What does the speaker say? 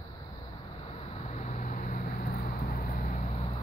(no speech)